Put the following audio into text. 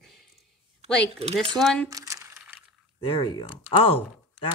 Like this one. There you go. Oh,